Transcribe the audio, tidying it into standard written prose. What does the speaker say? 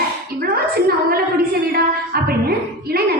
இவ்வளோ சின்ன ஓலை குடிசை வீடா அப்படின்னு இளைஞர்.